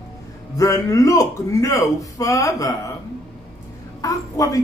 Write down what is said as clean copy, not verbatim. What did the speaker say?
Then look no further.